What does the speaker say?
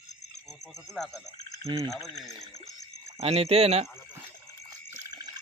तो टोचत ना हाताला. हा म्हणजे. आणि ते ना.